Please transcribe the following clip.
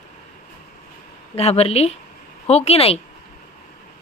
घाबरली हो की नाही?